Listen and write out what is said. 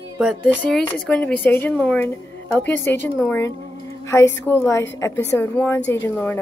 But the series is going to be Saige and Lauren, LPS Saige and Lauren, High School Life, Episode 1, Saige and Lauren,